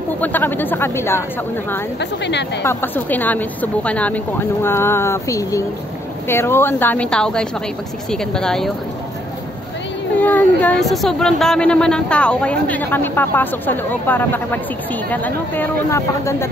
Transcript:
Pupunta kami dun sa kabila, sa unahan. Pasukin natin. Papasukin namin, subukan namin kung anong feeling. Pero ang daming tao guys, makipagsiksikan ba tayo? Ayan guys, so sobrang dami naman ng tao kaya hindi na kami papasok sa loob para makipagsiksikan. Ano, pero napakaganda.